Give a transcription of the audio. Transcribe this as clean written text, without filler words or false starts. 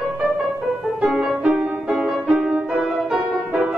(no speech)